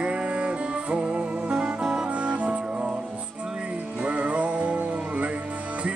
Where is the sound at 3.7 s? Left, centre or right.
Right.